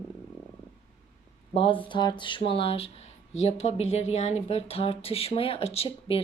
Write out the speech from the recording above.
Bazı tartışmalar yapabilir. Yani böyle tartışmaya açık bir